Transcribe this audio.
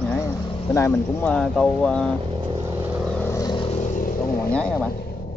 Nhái. Bữa nay mình cũng câu mồi nhái các bạn.